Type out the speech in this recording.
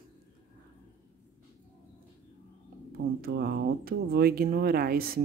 Ponto alto, vou ignorar esse